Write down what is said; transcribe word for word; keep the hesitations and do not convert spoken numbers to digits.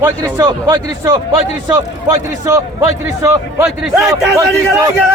পঁয়ত্রিশশো পঁয়ত্রিশশো পঁয়ত্রিশশো পঁয়ত্রিশশো পঁয়ত্রিশশো পঁয়ত্রিশশো পঁয়ত্রিশশো।